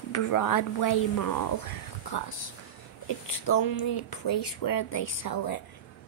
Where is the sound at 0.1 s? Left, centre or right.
Left.